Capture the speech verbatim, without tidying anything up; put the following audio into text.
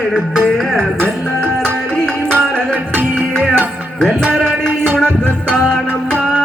எடுத்து வெள்ளரளி மாலை கட்டி வெள்ளரளி உனக்கு தானம்மா.